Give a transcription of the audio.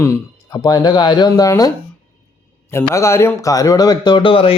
അപ്പോൾ അതിന്റെ കാര്യം എന്താണ്? എന്താ കാര്യം? കാര്യം ഇവിടെ വ്യക്തമായിട്ട് പറയുക.